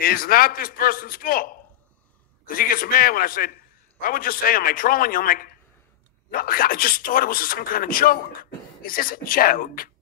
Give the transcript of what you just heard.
It is not this person's fault. Because he gets mad when I said, why would you say, am I trolling you? I'm like, no, I just thought it was some kind of joke. Is this a joke?